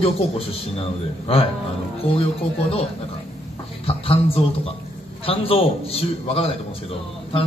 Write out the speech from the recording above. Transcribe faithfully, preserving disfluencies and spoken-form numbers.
業高校出身なので、はい、あの工業高校のなんかた鍛造とか。鍛造。わからないと思うんですけど、鍛